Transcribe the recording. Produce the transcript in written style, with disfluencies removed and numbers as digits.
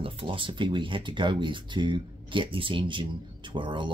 The philosophy we had to go with to get this engine to a